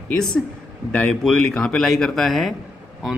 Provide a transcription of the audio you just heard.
इस डाइपोल के लिए कहाँ पे लाई करता है? ऑन।